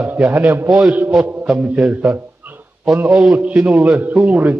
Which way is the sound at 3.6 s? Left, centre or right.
Right.